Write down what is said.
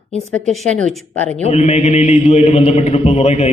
Inspector Shanoj പറഞ്ഞു. തൊഴിൽ മേഖലയിൽ ഇതുമായിട്ട് ബന്ധപ്പെട്ടിട്ട് ഇപ്പോൾ കുറേ.